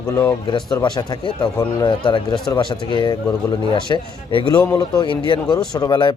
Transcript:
গুলো গৃহস্থর বাসায় থাকে, তখন তারা গৃহস্থর বাসা থেকে গরুগুলো নিয়ে আসে। এগুলো মূলত ইন্ডিয়ান গরু, ছোটোবেলায়।